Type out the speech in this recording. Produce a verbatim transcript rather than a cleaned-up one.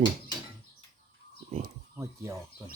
นี่ ห้อยเกี่ยวตัวนั้น